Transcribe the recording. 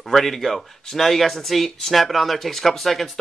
Ready to go. So now you guys can see, snap it on there, takes a couple seconds.